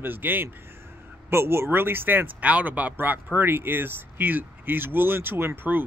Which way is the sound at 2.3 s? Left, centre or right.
Right.